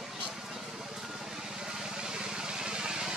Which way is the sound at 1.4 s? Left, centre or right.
Centre.